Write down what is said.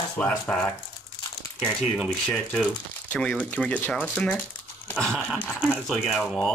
Last pack. Guaranteed it's gonna be shit too. Can we get Chalice in there? So we can have them all.